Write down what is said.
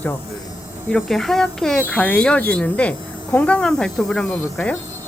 네. 이렇게 하얗게 갈려지는데 건강한 발톱을 한번 볼까요?